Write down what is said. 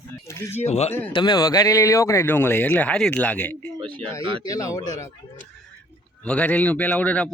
બીજી વખત તમે વઘારેલી લ્યો કે નહીં ડુંગળી, એટલે સારી જ લાગે. પછી આ હા, એ પેલા ઓર્ડર આપજો. વઘારેલીનું પહેલાં ઓર્ડર આપો.